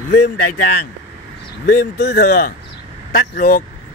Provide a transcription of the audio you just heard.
Viêm đại tràng, viêm túi thừa, tắc ruột.